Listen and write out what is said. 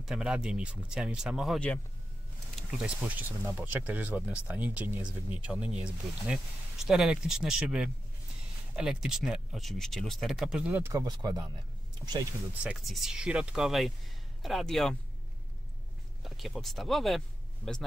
Radiem i funkcjami w samochodzie. Tutaj spójrzcie sobie na boczek, też jest w ładnym stanie, gdzie nie jest wygnieciony, nie jest brudny. Cztery elektryczne szyby, elektryczne oczywiście lusterka, plus dodatkowo składane. Przejdźmy do sekcji środkowej. Radio, takie podstawowe, bez